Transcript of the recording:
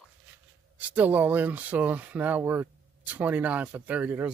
Still all in, so now we're 29 for 30. There's